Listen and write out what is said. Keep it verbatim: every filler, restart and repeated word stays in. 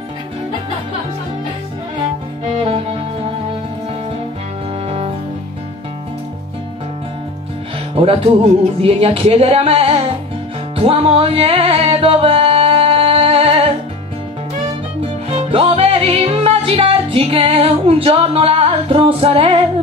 Ora tu vieni a chiedere a me, tua moglie dov'è? Dovevi immaginarti che un giorno o l'altro sarebbe.